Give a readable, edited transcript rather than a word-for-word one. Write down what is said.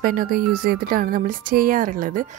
പെന്നൊക്കെ use ചെയ്തിട്ടാണ് നമ്മൾ ചെയ്യാറുള്ളത്.